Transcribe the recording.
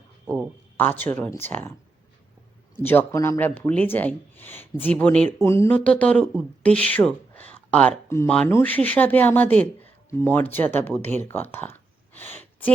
ও আচরণ ছাড়া। যখন আমরা ভুলে যাই জীবনের উন্নততর উদ্দেশ্য আর মানুষ হিসাবে আমাদের মর্যাদাবোধের কথা।